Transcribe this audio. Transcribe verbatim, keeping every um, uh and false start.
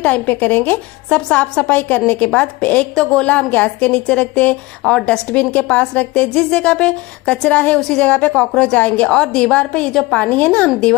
Time पे करेंगे। सब साफ सफाई करने के बाद एक तो गोला हम गैस के नीचे रखते हैं और डस्टबिन के पास रखते हैं। जिस जगह पे कचरा है उसी जगह पे कॉकरोच आएंगे। और दीवार पे ये जो पानी है ना, हम दीवार।